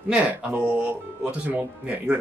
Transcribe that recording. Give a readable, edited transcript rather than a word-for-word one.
ね、私もね、いわゆる